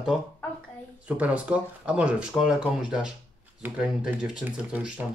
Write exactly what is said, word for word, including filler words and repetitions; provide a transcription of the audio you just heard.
To? Okej. Superosko? A może w szkole komuś dasz z Ukrainy tej dziewczynce, co już tam.